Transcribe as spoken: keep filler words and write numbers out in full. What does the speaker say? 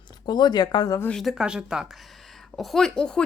В колоді, яка завжди каже так. Охо-